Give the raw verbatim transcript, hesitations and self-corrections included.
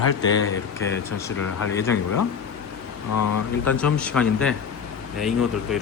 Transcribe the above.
할 때 이렇게 전시를 할 예정이고요. 어, 일단 점심시간인데 네, 잉어들도.